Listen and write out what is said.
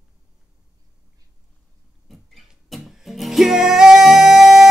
Can.